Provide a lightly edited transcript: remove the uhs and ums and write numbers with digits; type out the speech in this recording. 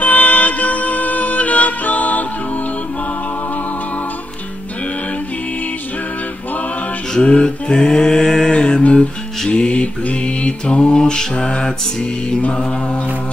Ta douleur, ton tourment, me dit je vois, Je t'aime, j'ai pris ton châtiment.